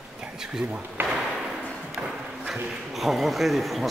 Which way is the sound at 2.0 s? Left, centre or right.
Right.